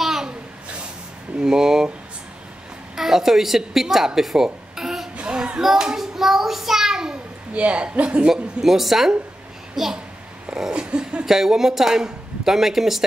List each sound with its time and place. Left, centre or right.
0.0 s a sound: centre
1.4 s speech: centre
3.0 s speech: centre
5.1 s child singing: right
5.6 s child singing: centre
7.5 s speech: right
8.3 s a woman's voice: centre
10.5 s a sound: centre
11.2 s speech: centre